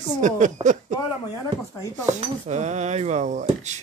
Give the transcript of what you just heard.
Como toda la mañana acostadito a gusto. Ay, baboch.